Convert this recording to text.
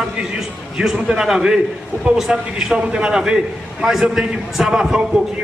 Que Gilson não tem nada a ver, o povo sabe que Cristóvão não tem nada a ver, mas eu tenho que desabafar um pouquinho.